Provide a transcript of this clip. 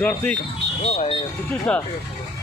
Berarti kita.